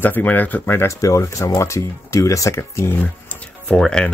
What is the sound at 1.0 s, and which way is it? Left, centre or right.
Speech, left.